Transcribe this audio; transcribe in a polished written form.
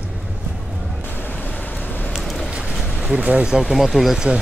Kurwa, z automatu lecę.